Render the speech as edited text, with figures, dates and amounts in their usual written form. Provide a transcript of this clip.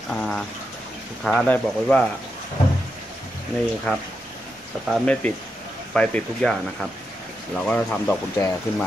ลูกค้าได้บอกไว้ว่า นี่ครับ สตาร์ทไม่ติดไฟติดทุกอย่างนะครับ เราก็จะทำดอกกุญแจขึ้นมา